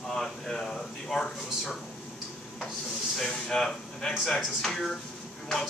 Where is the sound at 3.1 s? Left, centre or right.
Centre.